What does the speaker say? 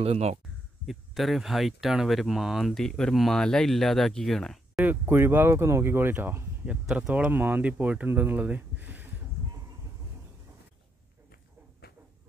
നോക്കാം. ഇത്രയും ഹൈറ്റാണ് ഇവർ മാന്തി ഒരു മല ഇല്ലാതാക്കിക്കുകയാണ്. കുഴിഭാഗമൊക്കെ നോക്കിക്കോളിട്ടോ, എത്രത്തോളം മാന്തി പോയിട്ടുണ്ടെന്നുള്ളത്.